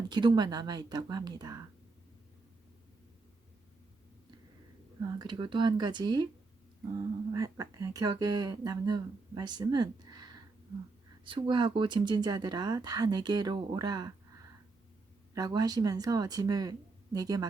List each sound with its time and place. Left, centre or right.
0.1 s speech: centre
5.0 s speech: centre
7.3 s speech: centre
15.4 s speech: centre